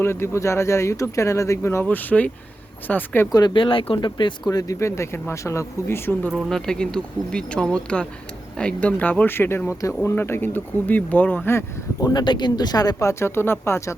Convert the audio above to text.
বলে দিব। যারা যারা ইউটিউব চ্যানেলে দেখবেন অবশ্যই সাবস্ক্রাইব করে বেল আইকনটা প্রেস করে দিবেন। দেখেন মাশাআল্লাহ খুবই সুন্দর ওড়নাটা কিন্তু খুবই চমৎকার, একদম ডাবল শেডের মধ্যে। ওড়নাটা কিন্তু খুবই বড়। হ্যাঁ, ওড়নাটা কিন্তু 5.5 হাত না 5 হাত।